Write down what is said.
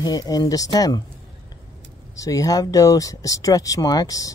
in the stem. So you have those stretch marks.